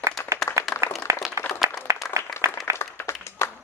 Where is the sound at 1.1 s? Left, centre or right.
Right.